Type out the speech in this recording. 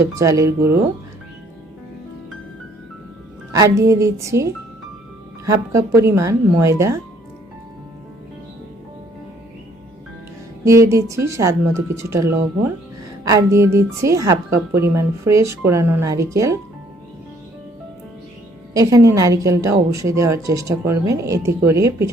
চালের গুঁড়ো, আর দিয়ে দিচ্ছি হাফ কাপ পরিমাণ ময়দা। দিয়ে দিচ্ছি স্বাদ মতো কিছুটা লবণ, আর দিয়ে দিচ্ছি হাফ কাপ পরিমাণ ফ্রেশ কোরানো নারিকেল। এখানে নারিকেলটা অবশ্যই দেওয়ার চেষ্টা করবেন, এতে করে।